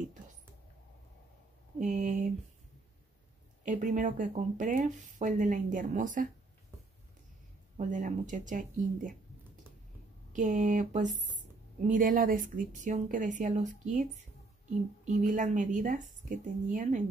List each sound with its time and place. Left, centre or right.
1.8 s speech: right
3.6 s speech: right
7.7 s speech: right
10.3 s speech: right